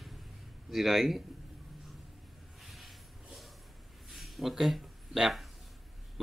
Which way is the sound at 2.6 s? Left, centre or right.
Centre.